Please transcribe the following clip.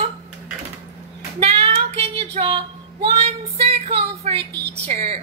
Now, can you draw one circle for teacher?